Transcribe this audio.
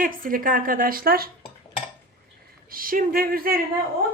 Tepsilik arkadaşlar. Şimdi üzerine 10